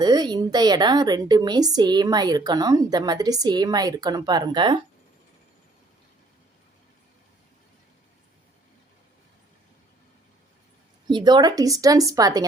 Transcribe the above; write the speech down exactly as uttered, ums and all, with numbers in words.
இந்த இடம் ரெண்டுமே சேமாக இருக்கணும். இந்த மாதிரி சேமாக இருக்கணும் பாருங்கள். இதோட டிஸ்டன்ஸ் பார்த்தீங்க.